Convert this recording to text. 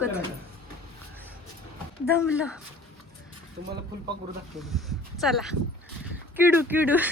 दमलं. तुम्हाला फुलपाखरू दाखवतो. चला, किडू किडू.